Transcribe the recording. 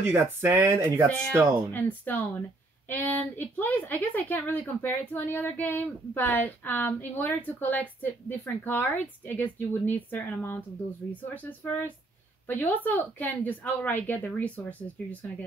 You got sand and you got stone. And stone. And it plays, I guess I can't really compare it to any other game, but in order to collect different cards, I guess you would need certain amount of those resources first. But you also can just outright get the resources. You're just going to get